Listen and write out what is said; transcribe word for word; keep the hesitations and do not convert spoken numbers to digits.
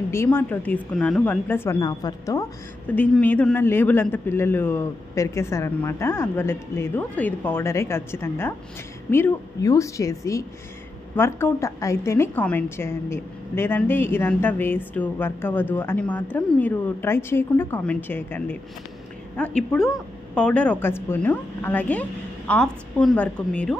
డీమార్ట్లో తీసుకున్నాను one plus one ఆఫర్తో. So దీని మీద ఉన్న లేబుల్ అంతా పిల్లలు పెరికేశారనమాట, అందువల్ల లేదు. సో ఇది పౌడరే ఖచ్చితంగా మీరు యూస్ చేసి వర్కౌట్ అయితేనే కామెంట్ చేయండి, లేదంటే ఇదంతా వేస్ట్, వర్క్ అవ్వదు అని మాత్రం మీరు ట్రై చేయకుండా కామెంట్ చేయకండి. ఇప్పుడు పౌడర్ ఒక స్పూను, అలాగే హాఫ్ స్పూన్ వరకు మీరు.